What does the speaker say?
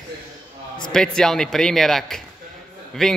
Specijalni primjerak.